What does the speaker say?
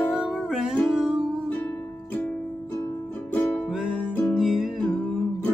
Around when you.